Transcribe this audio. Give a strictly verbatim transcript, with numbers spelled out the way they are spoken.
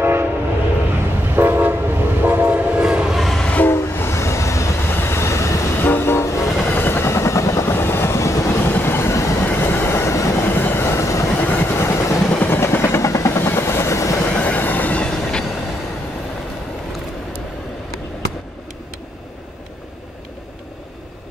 (no speech)